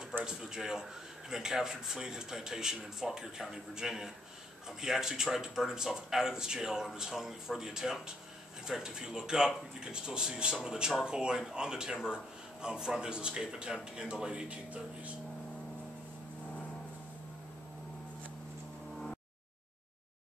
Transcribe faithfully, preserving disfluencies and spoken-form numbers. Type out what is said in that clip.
The Brentsville jail, had been captured fleeing his plantation in Fauquier County, Virginia. Um, he actually tried to burn himself out of this jail and was hung for the attempt. In fact, if you look up, you can still see some of the charcoaling on the timber um, from his escape attempt in the late eighteen thirties.